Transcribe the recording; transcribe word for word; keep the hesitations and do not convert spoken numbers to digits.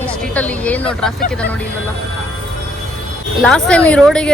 ಸ್ಟ್ರೀಟಲ್ಲಿ ಏನು ಟ್ರಾಫಿಕ್ ಇದೆ ನೋಡಿ ಇಲ್ಲೆಲ್ಲ. ಲಾಸ್ಟ್ ಟೈಮ್ ಈ ರೋಡಿಗೆ.